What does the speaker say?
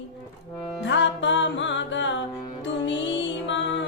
ধাপা মাগা তুমি মা।